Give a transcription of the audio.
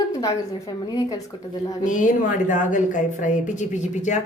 ಹಾಗಲಕಾಯಿ ಫ್ರೈ ನೀನೇ ಕಲಿಸ್ಕೊಟ್ಟದಲ್ಲ. ನೀನು ಮಾಡಿದ ಹಾಗಲಕಾಯಿ ಫ್ರೈ ಪಿಚಿ ಪಿಚಿ ಪಿಚಿ.